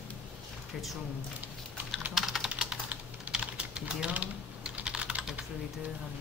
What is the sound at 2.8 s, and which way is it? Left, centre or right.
Typing, centre.